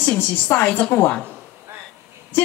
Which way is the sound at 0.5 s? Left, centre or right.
Left.